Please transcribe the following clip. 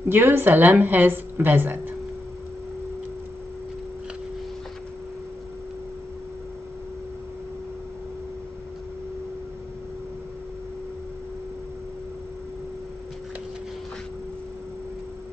Győzelemhez vezet.